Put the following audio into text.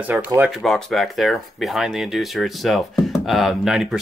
That's our collector box back there behind the inducer itself. 90%